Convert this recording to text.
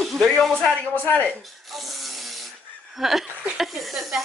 There, you almost had it. You almost had it.